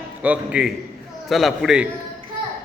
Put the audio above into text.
Okay, चला पुढे.